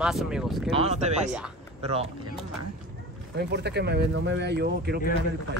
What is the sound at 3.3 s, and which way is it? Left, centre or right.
Speech, right.